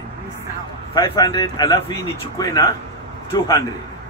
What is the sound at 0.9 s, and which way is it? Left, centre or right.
A man's voice, centre.